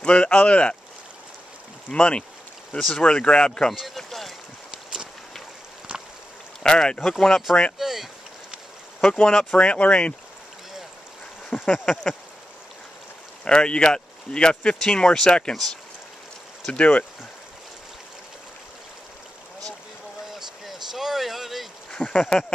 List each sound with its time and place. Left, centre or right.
0.0 s speech: left
1.9 s speech: left
2.7 s speech: left
3.1 s speech: centre
3.9 s boat: centre
6.6 s speech: centre
7.8 s boat: centre
9.1 s speech: centre
11.7 s a sound: centre
13.5 s speech: centre
15.5 s a sound: centre
16.7 s speech: left
20.2 s a sound: centre
21.9 s speech: centre